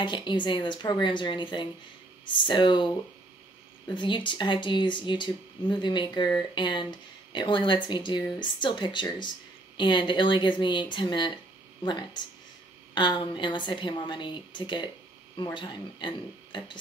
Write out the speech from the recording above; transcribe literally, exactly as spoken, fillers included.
I can't use any of those programs or anything. So YouTube, I have to use YouTube Movie Maker, and it only lets me do still pictures, and it only gives me ten minute limit, um, unless I pay more money to get more time, and that just